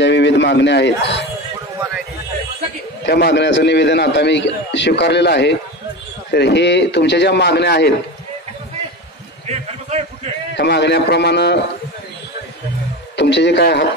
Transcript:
विविध मागण्या आहेत, त्या मागण्याचं निवेदन आता मी स्वीकारलेलं आहे. तर हे तुमच्या ज्या मागण्या आहेत त्या मागण्याप्रमाणे तुमचे जे काय हक्क.